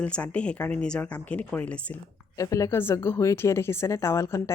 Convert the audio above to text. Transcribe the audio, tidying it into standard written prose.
শান্তি, সেইকাৰণে নিজৰ কামখিনি কৰি লৈছিলোঁ। এইফালে আকৌ যজ্ঞ শুই উঠিয়ে দেখিছেনে, টাৱালখন।